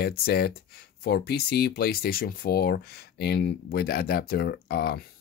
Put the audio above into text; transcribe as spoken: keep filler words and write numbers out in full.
Headset for P C, PlayStation four, and with adapter uh,